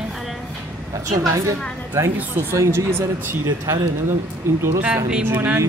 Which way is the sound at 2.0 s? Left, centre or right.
Right.